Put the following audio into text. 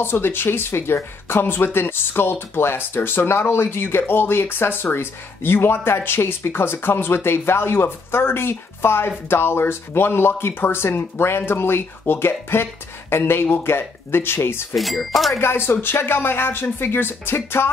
Also, the chase figure comes with an Scolt blaster. So not only do you get all the accessories, you want that chase because it comes with a value of $35. One lucky person randomly will get picked and they will get the chase figure. Alright guys, so check out my action figures TikTok.